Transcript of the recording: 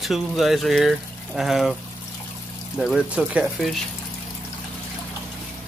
Two guys right here. I have the red tail catfish.